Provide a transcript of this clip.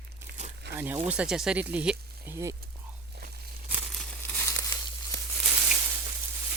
आणि ऊसाच्या सरीतली हे हे.